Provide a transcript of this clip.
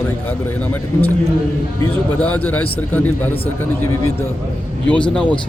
એક આગ્રહ એના માટે પણ છે. બીજું, બધા જ રાજ્ય સરકારની, ભારત સરકારની જે વિવિધ યોજનાઓ છે.